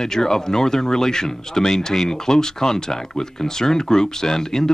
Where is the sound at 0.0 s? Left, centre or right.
Centre.